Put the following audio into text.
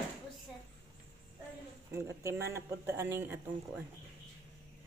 Mag-atiman na pud ta aning atong kuan.